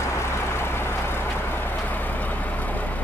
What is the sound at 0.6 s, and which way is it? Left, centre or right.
Vehicle, left.